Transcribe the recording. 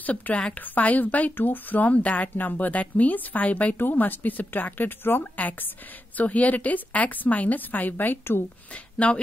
Subtract 5 by 2 from that number. That means 5 by 2 must be subtracted from x. So here it is x minus 5 by 2. Now